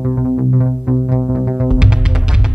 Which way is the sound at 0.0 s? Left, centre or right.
Centre.